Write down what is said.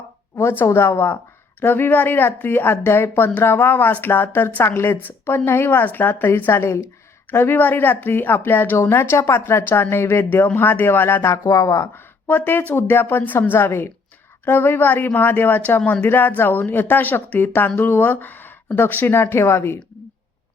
व 14वा. रविवारी रात्री अध्याय 15वा वाचला तर चांगलेच, पण नाही वाचला तरी चालेल. रविवारी रात्री आपल्या जेवणाच्या पात्राचा नैवेद्य महादेवाला दाखवावा व तेच उद्यापन समजावे. रविवारी महादेवाच्या मंदिरात जाऊन यथाशक्ती तांदूळ व दक्षिणा ठेवावी.